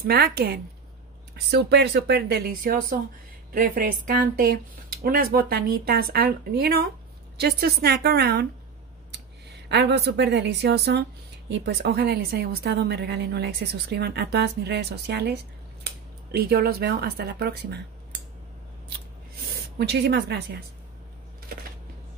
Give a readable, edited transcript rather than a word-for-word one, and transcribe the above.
Smacking. Súper, súper delicioso, refrescante, unas botanitas, just to snack around. Algo súper delicioso. Y pues ojalá les haya gustado, me regalen un like, se suscriban a todas mis redes sociales. Y yo los veo hasta la próxima. Muchísimas gracias.